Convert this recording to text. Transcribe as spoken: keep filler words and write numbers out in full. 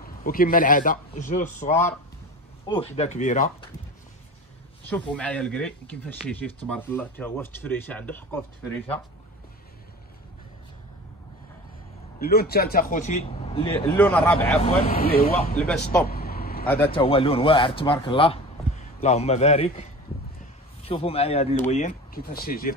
وكما العادة جوج صغار وحده كبيرة. شوفوا معايا ال gris كيفاش يجي تبارك الله، حتى هو في التفريشه عنده حقه في التفريشه. اللون الثالث اخوتي، اللون الرابع عفوا، اللي هو ال beige taupe، هذا حتى هو لون واعر تبارك الله، اللهم بارك. شوفوا معايا هذا اللوين كيفاش يجي.